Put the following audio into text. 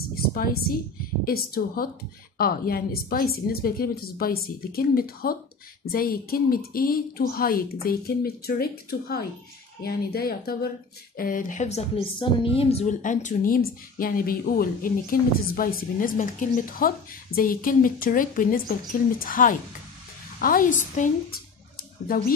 Spicy is to hot. يعني spicy بالنسبة لكلمة spicy لكلمة hot زي كلمة إيه to hike، زي كلمة trek to hike. يعني ده يعتبر لحفظك لل synonyms وال antonyms. يعني بيقول ان كلمة spicy بالنسبة لكلمة hot زي كلمة trek بالنسبة لكلمة hike. I spent the